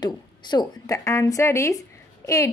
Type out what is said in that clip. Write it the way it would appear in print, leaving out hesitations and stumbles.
2. So the answer is A.